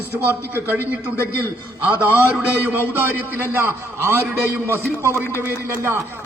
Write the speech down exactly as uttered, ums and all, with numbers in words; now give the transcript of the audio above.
പാർട്ടിക്ക് കഴിഞ്ഞിട്ടുണ്ടെങ്കിൽ അതാരുടെയും ഔദാര്യത്തിലല്ല, ആരുടെയും മസിൽ പവറിന്റെ പേരിലല്ല.